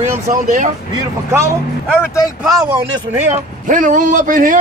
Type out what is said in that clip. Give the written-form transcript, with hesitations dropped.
Rims on there, beautiful color. Everything power on this one here. Plenty of room up in here.